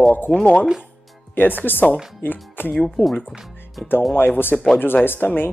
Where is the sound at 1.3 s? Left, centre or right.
Left.